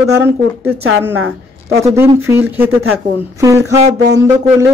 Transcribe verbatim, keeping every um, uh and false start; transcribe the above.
গর্ভধারণ করতে চান না ততদিন পিল খেতে থাকুন। পিল খাওয়া বন্ধ করলে।